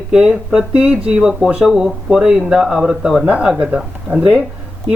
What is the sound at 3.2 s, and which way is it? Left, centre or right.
Speech, right.